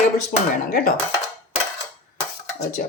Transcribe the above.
Table spoon വേണം കേട്ടോ. അത് ചേർക്കാം.